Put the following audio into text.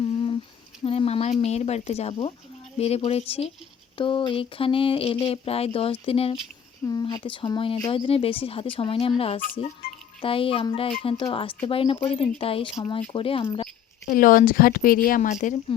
মানে মামার মেয়ের বাড়িতে যাব, বেরিয়ে পড়েছি। তো এখানে এলে প্রায় 10 দিনের হাতে সময় নেই, 10 দিনের বেশি হাতে সময় নিয়ে আমরা আসি। তাই আমরা এখানে তো আসতে পারি না প্রতিদিন, তাই সময় করে আমরা লঞ্চ ঘাট পেরিয়ে আমাদের।